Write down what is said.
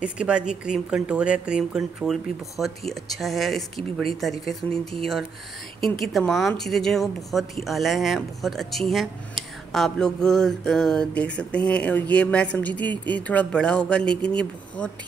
इसके बाद ये क्रीम कंटूर है। क्रीम कंटूर भी बहुत ही अच्छा है, इसकी भी बड़ी तारीफ़ें सुनी थी और इनकी तमाम चीज़ें जो हैं वो बहुत ही आला हैं, बहुत अच्छी हैं। आप लोग देख सकते हैं। ये मैं समझी थी ये थोड़ा बड़ा होगा, लेकिन ये बहुत।